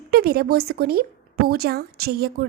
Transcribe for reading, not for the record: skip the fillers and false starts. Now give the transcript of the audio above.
జుట్టు విరబోసుకుని పూజ చెయ్యకూడదు.